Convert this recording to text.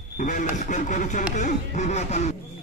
Goal score କରୁଛନ୍ତି ପୂର୍ଣ୍ଣତମ।